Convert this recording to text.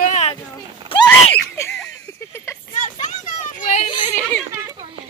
Chloe! No, someone go. Wait a minute.